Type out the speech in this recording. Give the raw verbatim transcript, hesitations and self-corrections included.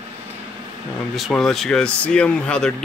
Um, just wanna let you guys see them, how they're doing.